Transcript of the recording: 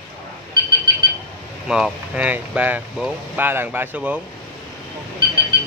1 2 3 4, 3 lần 3 số 4.